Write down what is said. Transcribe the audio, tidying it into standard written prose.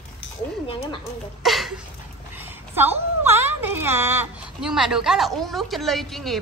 Uống mình nhăn cái mặt luôn được. Xấu quá đi à. Nhưng mà được cái là uống nước trên ly chuyên nghiệp.